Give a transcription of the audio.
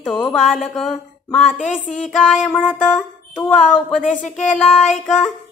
तो बालक मातेसी काय म्हणत, तुवा उपदेश केला ऐक.